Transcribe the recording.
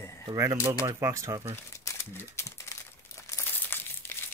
The random Love Live box topper. Yep.